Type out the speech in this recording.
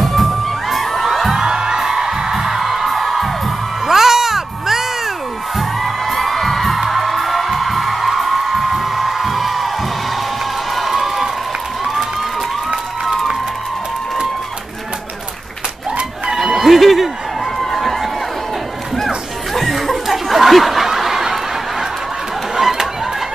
Rob, move!